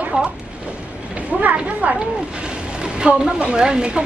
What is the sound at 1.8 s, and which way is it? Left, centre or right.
Speech, right.